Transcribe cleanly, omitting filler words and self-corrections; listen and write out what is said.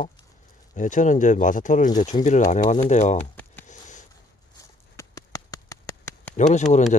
예, 저는 이제 마사토를 이제 준비를 안 해왔는데요. 이런 식으로 이제.